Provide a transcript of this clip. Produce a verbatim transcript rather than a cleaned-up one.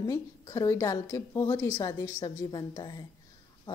में खरोई डाल के बहुत ही स्वादिष्ट सब्जी बनता है। और।